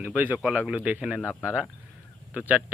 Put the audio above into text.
নিব। এই যে কলাগুলো দেখে নেন আপনারা। তো চারটে।